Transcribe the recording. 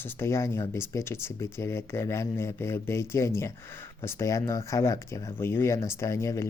Состоянии обеспечить себе территориальные приобретения постоянного характера, воюя на стороне.